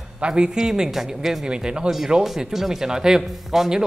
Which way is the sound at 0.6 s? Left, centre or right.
Centre.